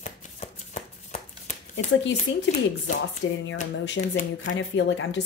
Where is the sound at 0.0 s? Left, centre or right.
Left.